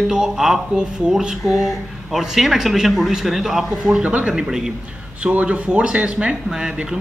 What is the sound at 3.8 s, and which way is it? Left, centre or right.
Speech, right.